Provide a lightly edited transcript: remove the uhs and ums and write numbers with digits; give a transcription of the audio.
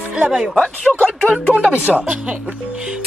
Labayo. Tondabisa.